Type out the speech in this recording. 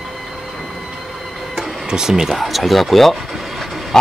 좋습니다. 잘 들어갔고요.